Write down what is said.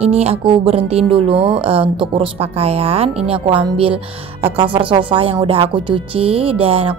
Ini aku berhentiin dulu untuk urus pakaian. Ini aku ambil cover sofa yang udah aku cuci dan aku